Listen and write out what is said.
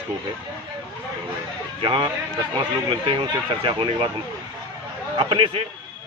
Scope है। और जहाँ 10-5 लोग मिलते हैं उनसे चर्चा होने के बाद हम अपने से।